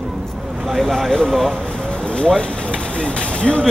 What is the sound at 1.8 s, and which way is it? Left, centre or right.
Vehicle, left.